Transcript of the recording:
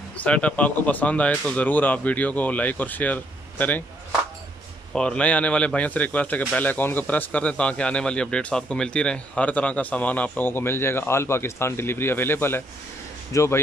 Setup आपको पसंद आए तो ज़रूर आप वीडियो को लाइक और शेयर करें और नए आने वाले भाइयों से रिक्वेस्ट है कि बेल आइकॉन को प्रेस कर दें ताकि आने वाली अपडेट्स आपको मिलती रहें। हर तरह का सामान आप लोगों को मिल जाएगा। आल पाकिस्तान डिलीवरी अवेलेबल है। जो भाई।